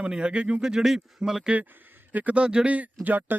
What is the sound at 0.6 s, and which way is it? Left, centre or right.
Speech, centre.